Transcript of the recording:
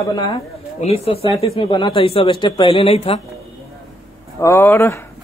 बना है, 1937 में बना था, ये सब स्टेप पहले नहीं था। और।